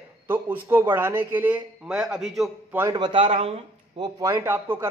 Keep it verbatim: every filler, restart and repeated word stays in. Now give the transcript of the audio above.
तो उसको बढ़ाने के लिए मैं अभी जो पॉइंट बता रहा हूँ वो पॉइंट आपको कर।